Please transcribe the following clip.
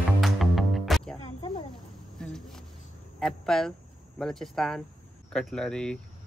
क्या? Apple, Balochistan. Cutlery.